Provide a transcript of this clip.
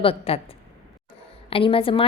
बघतात. आणि माझं.